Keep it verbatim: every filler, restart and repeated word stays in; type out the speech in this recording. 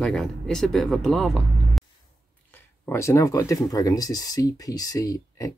Playground. It's a bit of a palaver. Right, so now I've got a different program. This is C P C X.